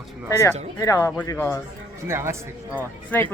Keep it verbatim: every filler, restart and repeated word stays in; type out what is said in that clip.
해리 해리 아버지가 존나 양아치 새끼. 어 스네이프.